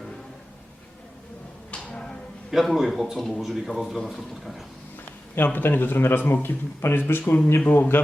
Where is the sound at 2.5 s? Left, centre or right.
Centre.